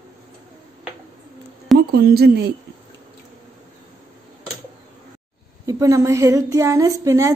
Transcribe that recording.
கொஞ்சம் நெய். இப்போ நம்ம ஹெல்த்தியான ஸ்பினாச்.